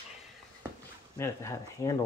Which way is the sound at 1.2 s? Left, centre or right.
Centre.